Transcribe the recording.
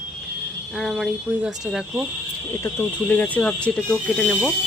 আর আমার এই পুঁই গাছটা দেখো, এটা তো ঝুলে গেছে, ভাবছি এটাকেও কেটে নেব।